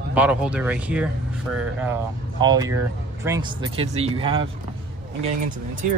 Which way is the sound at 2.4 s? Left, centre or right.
Centre.